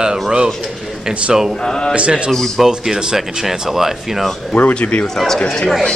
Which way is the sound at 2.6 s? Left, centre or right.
Centre.